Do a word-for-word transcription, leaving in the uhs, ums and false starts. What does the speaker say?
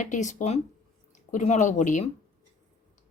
Teaspoon കുരുമുളക് പൊടിയും.